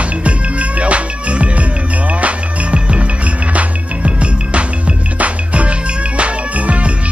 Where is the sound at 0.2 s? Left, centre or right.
Right.